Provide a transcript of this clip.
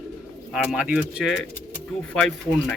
আর মাদি হচ্ছে 2549।